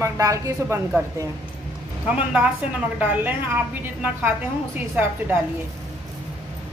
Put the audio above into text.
नमक डाल के इसे बंद करते हैं। हम अंदाज से नमक डाल रहे हैं, आप भी जितना खाते हो उसी हिसाब से डालिए।